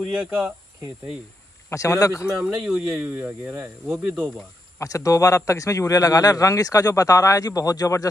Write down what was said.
Urea का खेत है ये। अच्छा, मतलब इसमें हमने यूरिया घेरा है, वो भी 2 बार। अच्छा, 2 बार अब तक इसमें यूरिया लगा लिया। रंग इसका जो बता रहा है जी बहुत जबरदस्त।